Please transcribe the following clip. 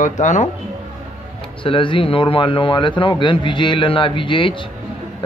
ወጣ ነው። ስለዚህ normal ነው ማለት ነው። ግን VGL እና VGH።